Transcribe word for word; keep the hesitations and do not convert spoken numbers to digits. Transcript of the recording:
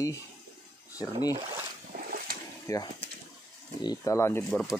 Sirni ya. Kita lanjut berpetani.